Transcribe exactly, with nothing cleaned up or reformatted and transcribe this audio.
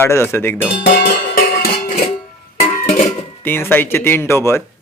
जाडच असत एकदम. तीन साईजचे तीन टोप आहेत.